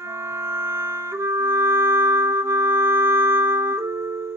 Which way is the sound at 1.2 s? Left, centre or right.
Right.